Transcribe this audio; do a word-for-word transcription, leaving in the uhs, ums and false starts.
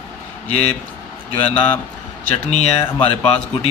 ये जो है ना चटनी है हमारे पास कुटी।